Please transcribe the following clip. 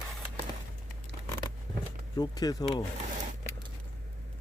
이렇게 해서.